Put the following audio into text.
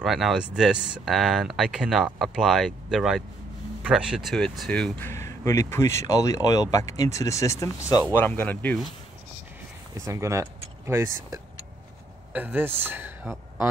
Right now is this, and I cannot apply the right pressure to it to really push all the oil back into the system. So what I'm gonna do is I'm gonna place this on.